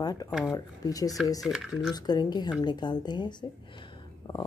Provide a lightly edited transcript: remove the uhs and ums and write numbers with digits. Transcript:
Part और पीछे से इसे लूज़ करेंगे, हम निकालते हैं इसे।